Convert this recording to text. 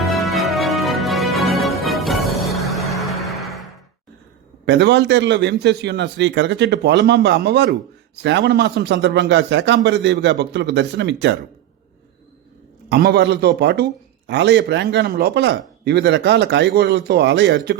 పెదవాల్తేరులో వేంచేసి ఉన్న శ్రీ కరకచెట్టు పోలమాంబ అమ్మవారు శ్రావణ మాసం సందర్భంగా శాకాంబరిదేవిగా భక్తులకు దర్శనమిచ్చారు. అమ్మవార్లతో పాటు ఆలయ ప్రాంగణం లోపల వివిధ రకాల కాయగూరలతో ఆలయ అర్చకులు.